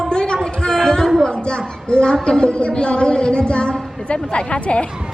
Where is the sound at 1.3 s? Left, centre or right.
Left.